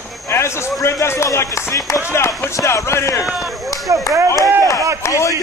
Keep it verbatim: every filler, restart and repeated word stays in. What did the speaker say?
As a sprint, that's what I like to see. Push it out, push it out, right here. Let's go, baby! All you got, all you